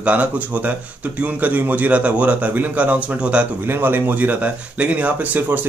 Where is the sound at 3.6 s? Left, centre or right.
Right.